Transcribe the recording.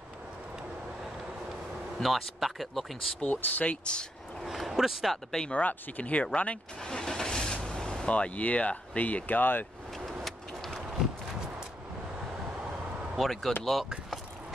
Nice bucket looking sports seats. We'll just start the Beamer up so you can hear it running. Oh yeah, there you go. What a good look.